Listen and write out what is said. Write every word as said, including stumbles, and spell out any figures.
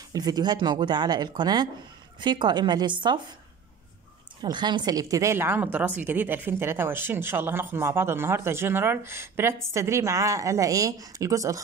الفيديوهات موجودة على القناة في قائمة للصف الخامس الابتدائي للعام الدراسي الجديد ألفين وتلاتة وعشرين. ان شاء الله هناخد مع بعض النهارده general practice، تدريب على إيه الجزء.